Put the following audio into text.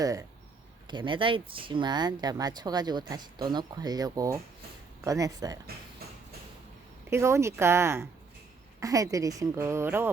이렇게 매다이씩만 맞춰가지고 다시 또 넣고 하려고 꺼냈어요. 비가 오니까 아이들이 싱그러워.